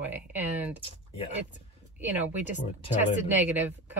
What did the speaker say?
And it's, you know, we just tested negative.